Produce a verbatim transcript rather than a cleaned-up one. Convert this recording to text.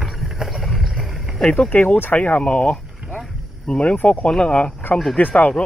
誒，都幾好踩下嘛，嗬。唔係 four corner 啊，come to this style road。